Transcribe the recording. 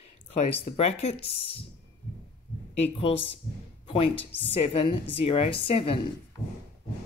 Close the brackets, equals 0.707.